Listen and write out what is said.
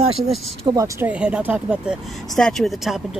Actually, let's just go walk straight ahead. I'll talk about the statue at the top in just